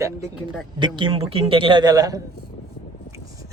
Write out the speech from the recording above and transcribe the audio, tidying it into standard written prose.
डिक्कीन booking टाकल्या त्याला.